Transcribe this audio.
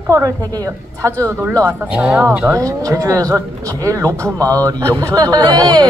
를 되게 자주 놀러 왔었어요. 난 제주에서 제일 높은 마을이 영천동이라고. 네.